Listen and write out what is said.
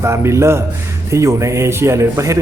ตาม dealer ที่อยู่ในเอเชียหรือประเทศ